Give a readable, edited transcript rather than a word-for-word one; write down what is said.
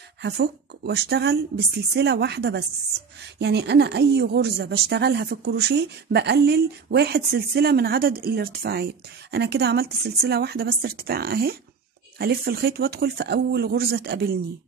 هفك واشتغل بسلسلة واحدة بس، يعني أنا اي غرزة بشتغلها في الكروشيه بقلل واحد سلسلة من عدد الارتفاعات. أنا كده عملت سلسلة واحدة بس ارتفاع اهي. هلف الخيط وادخل في أول غرزة تقابلني.